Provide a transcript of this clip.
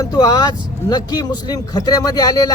परंतु आज नक्की मुस्लिम खतऱ्यामध्ये आलेला.